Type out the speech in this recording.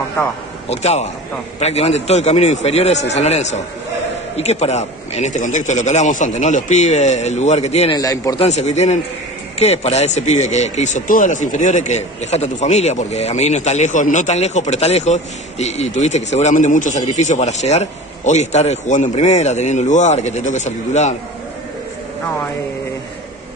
Octava. Octava. Prácticamente todo el camino de inferiores en San Lorenzo. ¿Y qué es para, en este contexto de lo que hablábamos antes, ¿no? Los pibes, el lugar que tienen, la importancia que tienen, ¿qué es para ese pibe que hizo todas las inferiores, que dejaste a tu familia, porque Ameghino está lejos, no tan lejos, pero está lejos, y tuviste que seguramente mucho sacrificio para llegar, hoy estar jugando en primera, teniendo un lugar, que te toque ser titular? No,